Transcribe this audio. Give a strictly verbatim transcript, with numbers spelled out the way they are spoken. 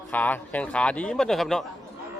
ขาแข้งขาดีหมดนะครับเนาะ